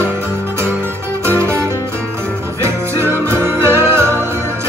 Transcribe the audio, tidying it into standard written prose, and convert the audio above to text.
Victim of love.